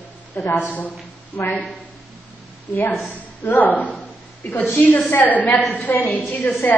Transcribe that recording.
the gospel, right? Yes, love. Because Jesus said in Matthew 20, Jesus said,